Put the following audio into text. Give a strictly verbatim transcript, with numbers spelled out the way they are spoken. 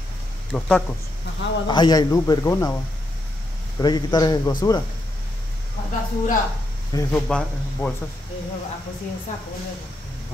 Los tacos. Ajá, ¿o a dónde? Ay, hay luz, vergona, va. Pero hay que quitar esa basura. ¿Cuál basura? Esas bolsas. Eh, ah, pues sí, en saco, luego.